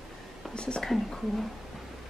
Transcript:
This is kind of cool.